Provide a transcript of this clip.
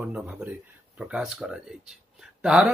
ଭାବରେ ପ୍ରକାଶ କରାଯାଇଛି। ତାହାର।